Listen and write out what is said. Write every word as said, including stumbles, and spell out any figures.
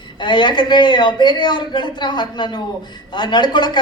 ಆ, ಯಾಕಂದ್ರೆ ಬೇರೆಯವ್ರಗಳ ಹತ್ರ ಹಾಗೆ ನಾನು ನಡ್ಕೊಳಕ್.